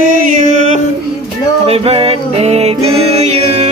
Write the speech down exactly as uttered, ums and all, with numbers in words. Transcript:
You. Happy birthday to you.